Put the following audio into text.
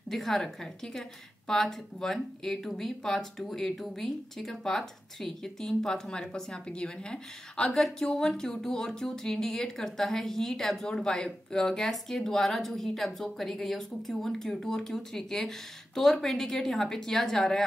दिखा रखा है, ठीक है। Path 1 A to B, path 2 A to B, ठीक है, पाथ 3, ये तीन पाथ हमारे पास यहाँ पे गिवन है। अगर Q1, Q2 और Q3 indicate करता है heat absorb by gas के द्वारा जो हीट एब्जॉर्ब करी गई है उसको Q1, Q2 और Q3 के तौर पे इंडिकेट यहाँ पे किया जा रहा है।